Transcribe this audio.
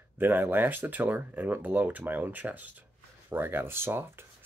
Then I lashed the tiller and went below to my own chest, where I got a soft,